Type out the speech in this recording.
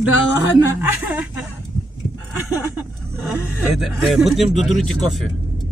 Да ладно. Да я бутнем до другите кофе.